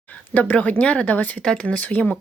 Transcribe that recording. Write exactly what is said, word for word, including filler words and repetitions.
Доброго дня, рада вас вітати на своєму